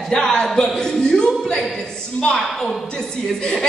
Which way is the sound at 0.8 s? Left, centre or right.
Centre.